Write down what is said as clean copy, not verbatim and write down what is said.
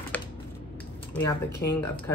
We have the King of Cups.